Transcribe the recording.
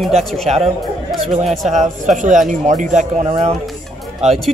Decks or Shadow. It's really nice to have, especially that new Mardu deck going around. 2